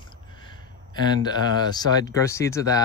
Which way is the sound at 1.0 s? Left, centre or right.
Centre.